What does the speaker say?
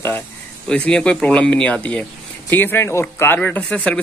है, तो इसलिए कोई प्रॉब्लम भी नहीं आती है। ठीक है फ्रेंड, और कार्बोरेटर से सर्विस।